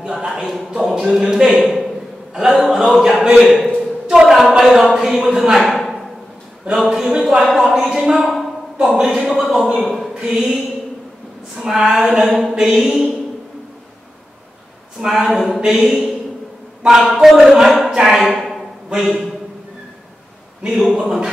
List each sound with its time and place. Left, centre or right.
0.1 s a man's voice: centre
3.4 s a sound: centre
4.3 s a man's voice: centre
9.8 s a sound: centre
11.5 s a man's voice: centre
15.0 s speech: centre
20.8 s speech: centre